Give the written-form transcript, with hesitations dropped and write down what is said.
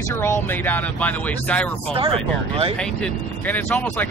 These are all made out of, by the way, styrofoam right here. It's painted, and it's almost like